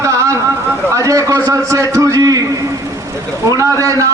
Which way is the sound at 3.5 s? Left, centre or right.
Right.